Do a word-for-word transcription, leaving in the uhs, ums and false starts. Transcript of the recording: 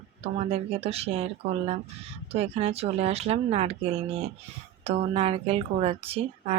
তোমাদেরকে তো শেয়ার করলাম। তো এখানে চলে আসলাম নারকেল নিয়ে, তো নারকেল কোড়াচ্ছি। আর।